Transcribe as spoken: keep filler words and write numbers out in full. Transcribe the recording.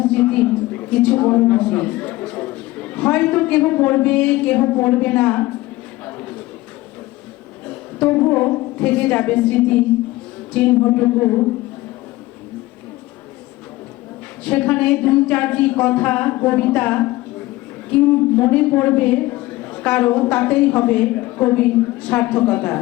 স্মৃতি, কিছু অনুভূতি। হয়তো কেহ পড়বে, কেহ পড়বে না, তবুও থেকে যাবে স্মৃতি চিহ্নটুকু। সেখানে দুই চারটি কথা, কবিতা কি মনে পড়বে কারো, তাতেই হবে কবি সার্থকতা।